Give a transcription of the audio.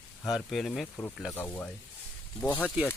हर पेड़ में फ्रूट लगा हुआ है, बहुत ही।